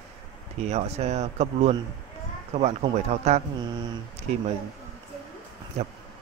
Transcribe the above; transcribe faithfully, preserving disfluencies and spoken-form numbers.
thì họ sẽ cấp luôn, các bạn không phải thao tác khi mà nhập.